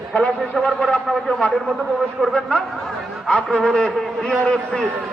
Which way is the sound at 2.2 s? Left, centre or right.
Centre.